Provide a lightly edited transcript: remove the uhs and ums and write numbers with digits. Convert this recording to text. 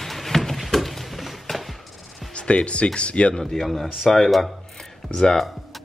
Stage 6 jednodijelna sajla za